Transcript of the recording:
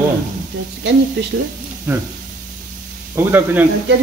저 깻잎 드실래? 네. 거기다 그냥.